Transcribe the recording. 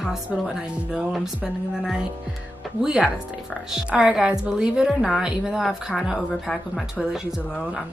Hospital and I know I'm spending the night, we gotta stay fresh. All right guys, believe it or not, even though I've kind of overpacked with my toiletries alone, I'm